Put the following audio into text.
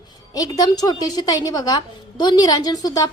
एकदम छोटीशी ताईने बघा दोन निरांजन सुद्धा.